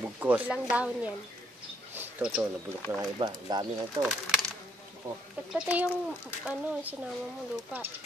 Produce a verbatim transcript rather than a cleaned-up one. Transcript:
Bugkos. Ilang dahon yan? Ito, ito, nabulok na nga iba. Ang dami na ito. Oh. Ba't pati yung ano, sinama mo lupa?